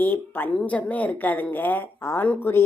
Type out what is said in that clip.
பஞ்சமே இருக்காதுங்க. ஆண்குறி.